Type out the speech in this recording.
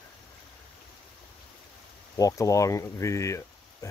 Walked along the